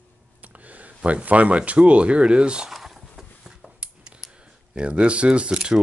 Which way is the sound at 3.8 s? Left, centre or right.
Right.